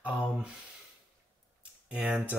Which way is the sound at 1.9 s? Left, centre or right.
Centre.